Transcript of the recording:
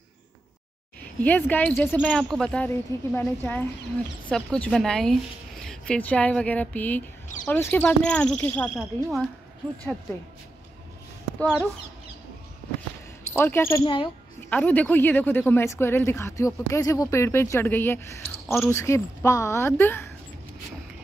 Yes guys, जैसे मैं आपको बता रही थी कि मैंने चाय सब कुछ बनाई, फिर चाय वगैरह पी और उसके बाद मैं आरू के साथ आ गई हूँ आरू छत पे। तो आरू और क्या करने आए हो? आरू देखो, ये देखो देखो, मैं स्क्वायरल दिखाती हूँ आपको कैसे वो पेड़ पे चढ़ गई है। और उसके बाद।